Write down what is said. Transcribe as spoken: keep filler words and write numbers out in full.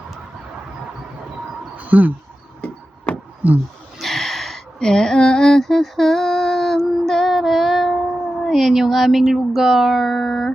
Hmm. Hmm. Yan yung aming lugar.